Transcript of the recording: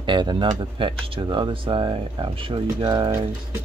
Add another patch to the other side. I'll show you guys.